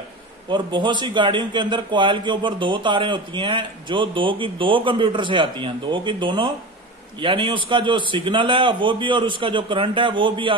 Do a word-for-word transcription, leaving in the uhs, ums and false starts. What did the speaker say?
और बहुत सी गाड़ियों के अंदर कॉइल के ऊपर दो तारें होती हैं जो दो की दो कंप्यूटर से आती हैं, दो की दोनों, यानी उसका जो सिग्नल है वो भी और उसका जो करंट है वो भी।